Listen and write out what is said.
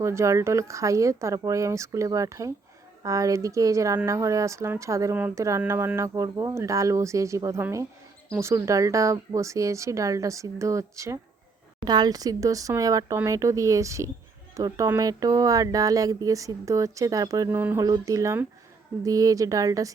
তো জল টল খাইয়ে তারপরে আমি স্কুলে পাঠাই। আর এদিকে এই যে রান্নাঘরে আসলাম, ছাদের মধ্যে রান্না বান্না করব। ডাল বসিয়েছি প্রথমে, মুসুর ডালটা বসিয়েছি, ডালটা সিদ্ধ হচ্ছে। ডাল সিদ্ধর সময় আবার টমেটো দিয়েছি, তো টমেটো আর ডাল একদিকে সিদ্ধ হচ্ছে। তারপরে নুন হলুদ দিলাম, দিয়ে যে ডালটা।